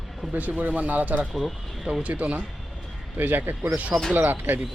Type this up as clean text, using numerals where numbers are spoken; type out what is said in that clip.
খুব বেশি পরিমাণ নাড়াচাড়া করুক, এটা উচিত না। তো এই যে এক এক করে সবগুলোর আটকাই দিব।